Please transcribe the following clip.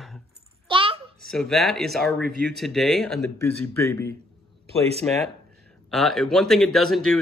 So that is our review today on the BizyBaby placemat. One thing it doesn't do